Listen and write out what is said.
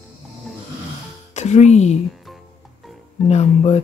3. Number